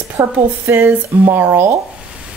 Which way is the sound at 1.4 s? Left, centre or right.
Right.